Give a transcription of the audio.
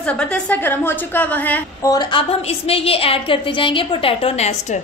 ज़बरदस्त सा गर्म हो चुका हुआ है और अब हम इसमें ये ऐड करते जाएंगे पोटैटो नेस्ट।